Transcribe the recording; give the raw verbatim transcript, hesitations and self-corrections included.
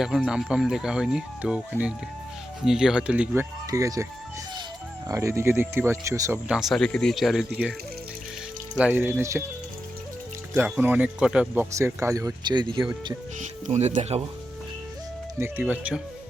এখন নাম ফাম লেখা হয়নি, তো ওখানে নিয়ে গিয়ে হয়তো লিখবে, ঠিক আছে। আর এদিকে দেখতে পাচ্ছ সব ডাঁসা রেখে দিয়েছে, আর এদিকে লাইট এনেছে। তো এখন অনেক কটা বক্সের কাজ হচ্ছে, এদিকে হচ্ছে, তোমাদের দেখাবো, দেখতেই পাচ্ছ।